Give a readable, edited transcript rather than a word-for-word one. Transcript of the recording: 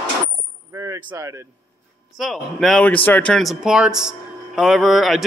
Very excited. So now we can start turning some parts. However, I